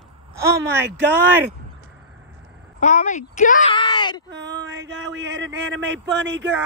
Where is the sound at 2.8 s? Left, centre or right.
Left.